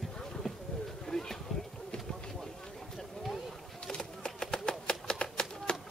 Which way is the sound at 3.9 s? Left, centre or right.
Left.